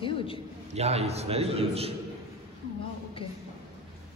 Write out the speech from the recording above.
Huge. Yeah, it's very huge. Oh, wow, okay.